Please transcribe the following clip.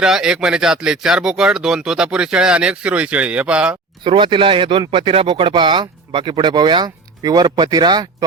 एक महिन्याच्या आतले चार बोकड, दोन तोतापुरी शेळ्या आणि एक सिरोही शेळी. हे पहा, सुरुवातीला हे दोन पतिरा बोकड पहा. बाकी पुढे पाहूया. प्युअर पतिरा.